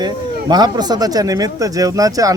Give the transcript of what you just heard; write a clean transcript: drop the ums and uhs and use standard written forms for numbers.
महाप्रसादाच्या निमित्त जेवणाच्या.